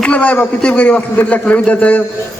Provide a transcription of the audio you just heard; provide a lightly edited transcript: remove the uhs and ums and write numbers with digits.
कुठलं बाय बा किती गरीब असलं तरी लेकरं विद्यार्थी.